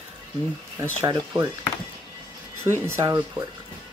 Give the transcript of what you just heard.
Let's try the pork. Sweet and sour pork.